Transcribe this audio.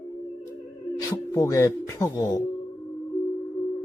축복의 표고.